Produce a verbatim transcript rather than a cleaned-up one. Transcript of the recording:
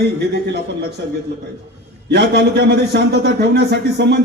हे देखील आपण लक्षात घेतलं पाहिजे. या तालुक्यामध्ये शांतता ठेवण्यासाठी समन.